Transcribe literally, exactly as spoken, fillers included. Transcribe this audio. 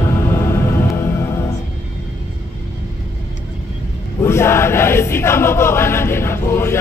Bozala esika moko wana nde nakoya.